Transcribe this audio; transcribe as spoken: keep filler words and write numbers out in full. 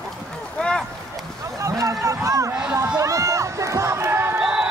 And